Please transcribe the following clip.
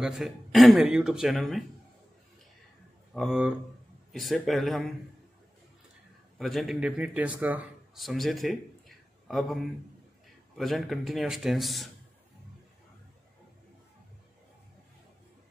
स्वागत है मेरे YouTube channel में। और इससे पहले हम present indefinite tense का समझे थे, अब हम present continuous tense.